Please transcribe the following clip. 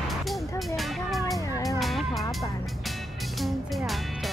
这很特别，你看后面有人玩滑板，看这样。